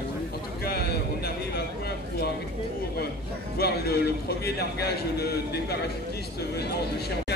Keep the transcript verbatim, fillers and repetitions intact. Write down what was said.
En tout cas, on arrive à point pour, pour voir le, le premier largage de, des parachutistes venant de Cherbourg.